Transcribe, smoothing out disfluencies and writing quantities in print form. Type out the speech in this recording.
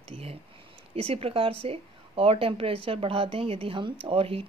है। इसी प्रकार से और टेम्परेचर बढ़ा दें यदि हम और हीट।